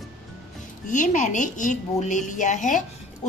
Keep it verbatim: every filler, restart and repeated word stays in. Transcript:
ये मैंने एक बोल ले लिया है।